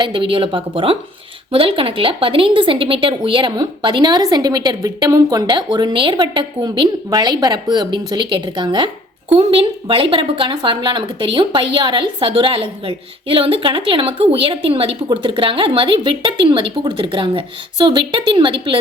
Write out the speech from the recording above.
இந்த வீடியோவில் பார்க்க போகிறோம். முதல் கணக்கில் 15 சென்டிமீட்டர் உயரமும் 16 சென்டிமீட்டர் விட்டமும் கொண்ட ஒரு நேர்வட்ட கூம்பின் வளைபரப்பு அப்படின்னு சொல்லி கேட்டிருக்காங்க. கூம்பின் வளைபரப்புக்கான ஃபார்முலா நமக்கு தெரியும், πrl சதுர அலகுகள். இதில் வந்து கணக்கில் நமக்கு உயரத்தின் மதிப்பு கொடுத்துருக்காங்க, அது மாதிரி விட்டத்தின் மதிப்பு கொடுத்துருக்காங்க. ஸோ விட்டத்தின் மதிப்புல